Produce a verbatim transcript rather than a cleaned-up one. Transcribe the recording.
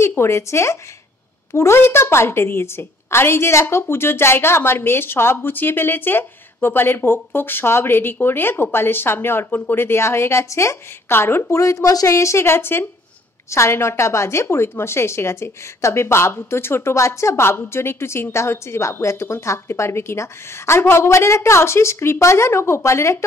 করেছে, পুরোহিত পাল্টে দিয়েছে। আর এই যে দেখো পুজোর জায়গা, আমার মেয়ে সব গুছিয়ে ফেলেছে, গোপালের ভোগ ফোগ সব রেডি করে গোপালের সামনে অর্পণ করে দেয়া হয়ে গেছে, কারণ পুরোহিত মশাই এসে গেছেন। সাড়ে নটা বাজে, পুরোহিত মশাই এসে গেছে। তবে বাবু তো ছোট বাচ্চা, বাবুর জন্য একটু চিন্তা হচ্ছে যে বাবু এতক্ষণ থাকতে পারবে কিনা। আর ভগবানের একটা অশেষ কৃপা জানো, গোপালের একটা।